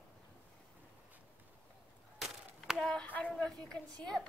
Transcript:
Now, I don't know if you can see it,